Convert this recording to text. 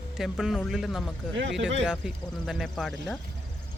ടെമ്പിളിനുള്ളിൽ നമുക്ക് വീഡിയോഗ്രാഫി ഒന്നും തന്നെ പാടില്ല.